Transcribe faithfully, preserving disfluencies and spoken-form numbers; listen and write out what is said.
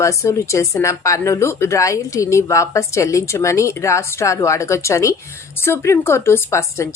వసూలు చేసిన పన్నులు, రాయల్టీని వాపస్ చెల్లించమని రాష్ట్రాలు అడగొచ్చని సుప్రీంకోర్టు స్పష్టం.